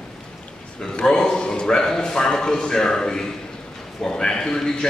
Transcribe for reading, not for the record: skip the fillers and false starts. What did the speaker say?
The growth of retinal pharmacotherapy for macular degeneration.